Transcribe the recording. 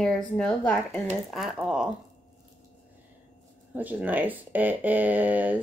There's no black in this at all, which is nice. It is.